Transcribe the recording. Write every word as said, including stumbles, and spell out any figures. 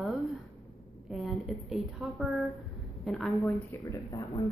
And it's a topper, and I'm going to get rid of that one.